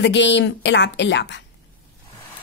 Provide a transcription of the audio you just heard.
The game، العب اللعبة.